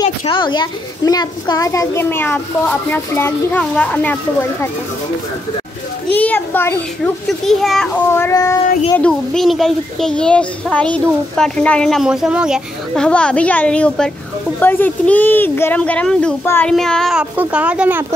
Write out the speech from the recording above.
अच्छा हो गया। मैंने आपको कहा था कि मैं आपको अपना फ्लैग दिखाऊंगा, अब मैं आपको वो दिखाता हूँ जी। अब बारिश रुक चुकी है और ये धूप भी निकल चुकी है। ये सारी धूप का ठंडा ठंडा मौसम हो गया, हवा भी चल रही है ऊपर, ऊपर से इतनी गरम गरम धूप आ रही। मैं आपको कहा था मैं आपको।